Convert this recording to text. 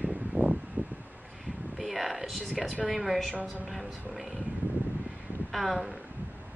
But yeah, it just gets really emotional sometimes for me.